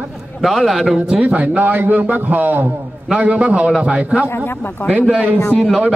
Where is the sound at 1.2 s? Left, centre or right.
Right.